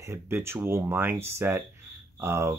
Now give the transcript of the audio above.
Habitual mindset of